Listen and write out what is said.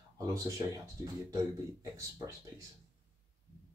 I'll also show you how to do the Adobe Express piece.